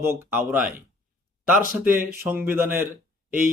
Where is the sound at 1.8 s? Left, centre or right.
Centre.